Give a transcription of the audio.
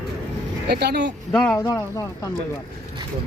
এ টানো। দাঁড়াও দাঁড়াও দাঁড়াও, টানবো এবার।